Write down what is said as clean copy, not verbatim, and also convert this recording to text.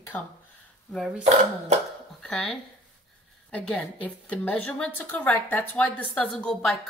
Become very smooth, okay? Again, if the measurements are correct, that's why this doesn't go by